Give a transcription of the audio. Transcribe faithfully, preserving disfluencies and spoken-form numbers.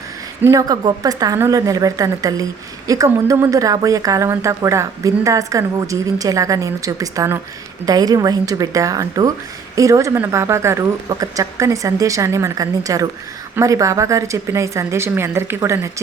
నిన్ను ఒక గొప్ప స్థానంలో నిలబెడతాను తల్లి. ఇక ముందు ముందు రాబోయే కాలమంతా కూడా బిందాస్గా నువ్వు జీవించేలాగా నేను చూపిస్తాను. ధైర్యం వహించు బిడ్డ అంటూ ఈరోజు మన బాబాగారు ఒక చక్కని సందేశాన్ని మనకు అందించారు. మరి బాబాగారు చెప్పిన ఈ సందేశం మీ అందరికీ కూడా నచ్చి.